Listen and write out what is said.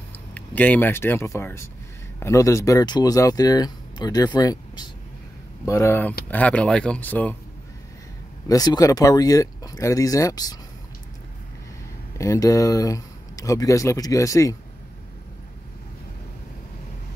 Gain matched amplifiers. I know there's better tools out there or different, but I happen to like them. So let's see what kind of power we get out of these amps. And I hope you guys like what you guys see.